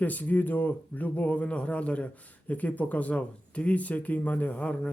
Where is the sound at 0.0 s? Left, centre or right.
Left.